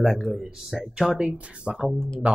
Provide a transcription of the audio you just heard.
Là người sẽ cho đi và không đòi.